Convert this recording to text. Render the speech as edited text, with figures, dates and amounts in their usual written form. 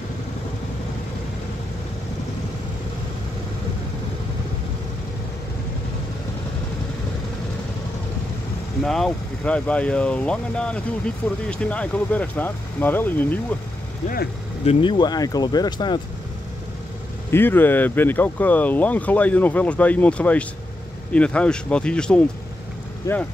Nou, ik rijd bij lange na natuurlijk niet voor het eerst in de Eikelenbergstraat, maar wel in de nieuwe. Ja, de nieuwe Eikelenbergstraat. Hier ben ik ook lang geleden nog wel eens bij iemand geweest. In het huis wat hier stond. Ja.